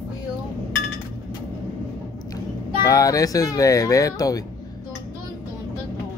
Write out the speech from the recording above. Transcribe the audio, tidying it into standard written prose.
Pareces bebé, Toby.